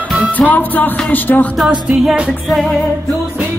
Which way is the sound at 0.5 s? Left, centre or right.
Left.